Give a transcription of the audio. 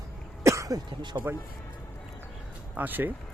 এখানে সবাই আসে।